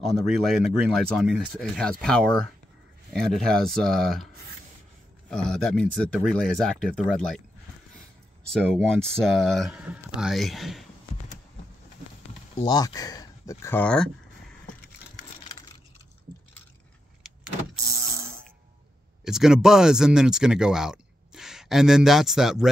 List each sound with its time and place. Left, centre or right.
0.0 s speech: centre
5.3 s speech: centre
8.5 s speech: centre
12.5 s speech: centre
19.2 s speech: centre